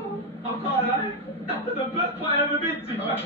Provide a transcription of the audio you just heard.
I can't lie. That was the best party I've ever been to.